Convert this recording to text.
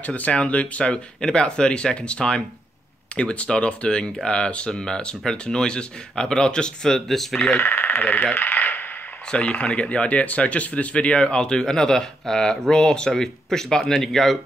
To the Soundloop. So in about 30 seconds time, it would start off doing some predator noises. But I'll just for this video, oh, there we go. So you kind of get the idea. So just for this video, I'll do another roar. So we push the button, then you can go.